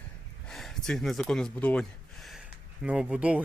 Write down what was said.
Ці незаконно збудовані новобудови.